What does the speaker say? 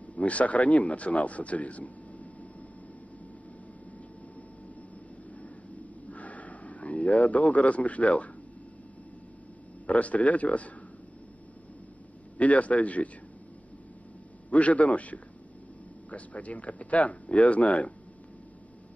Мы сохраним национал-социализм. Я долго размышлял, расстрелять вас или оставить жить. Вы же доносчик. Господин капитан. Я знаю.